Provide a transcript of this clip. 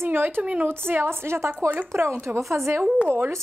Em 8 minutos e ela já tá com o olho pronto. Eu vou fazer o olho.